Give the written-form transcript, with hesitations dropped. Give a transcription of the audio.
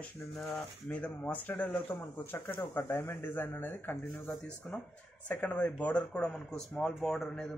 మీద మస్టర్డ్ ఎల్లోతో మనకు చక్కటి ఒక డైమండ్ డిజైన్ అనేది కంటిన్యూగా తీసుకున్నాం. సెకండ్ వైపు బార్డర్ కూడా మనకు స్మాల్ బార్డర్ అనేది.